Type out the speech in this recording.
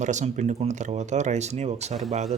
నిమ్మరసం పిండుకున్న తర్వాత రైస్ని ఒకసారి బాగా.